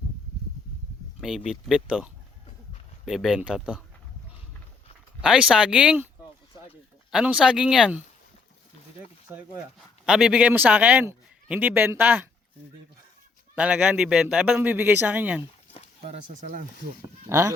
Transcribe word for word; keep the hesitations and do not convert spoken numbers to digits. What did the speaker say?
May bit-bit to. Bebenta to. Ay, saging! Anong saging yan? Bibigay ko sa'yo, kuya. Ah, bibigay mo sa akin? Hindi benta. Hindi po. Talaga, hindi benta. Eh, ba't mo bibigay sa akin yan? Para sa salam po. Ha?